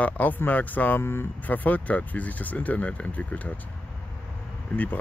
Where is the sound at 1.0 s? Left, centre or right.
Left.